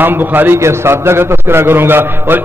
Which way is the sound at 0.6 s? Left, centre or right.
Right.